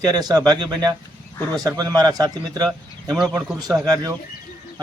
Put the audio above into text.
અત્યારે સહભાગી બન્યા. પૂર્વ સરપંચ મારા સાથી મિત્ર, એમનો પણ ખૂબ સહકાર રહ્યો.